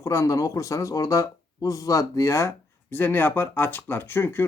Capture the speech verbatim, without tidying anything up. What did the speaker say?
Kur'an'dan okursanız orada Uzza diye bize ne yapar? Açıklar. Çünkü